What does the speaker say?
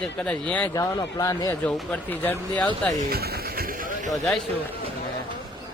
કદાચ ત્યાં જવાનો પ્લાન છે, જો ઉપરથી જલ્દી આવતા રહીએ તો જઈશું અને.